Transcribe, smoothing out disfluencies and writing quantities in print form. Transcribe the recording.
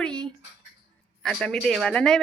आता मी देवाला नाही.